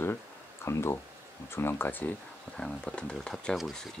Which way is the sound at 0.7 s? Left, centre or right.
Left.